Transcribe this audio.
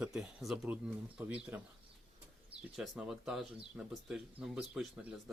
Забрудненим повітрям під час навантажень небезпечно для здоров'я.